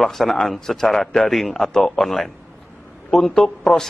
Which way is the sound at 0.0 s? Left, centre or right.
Centre.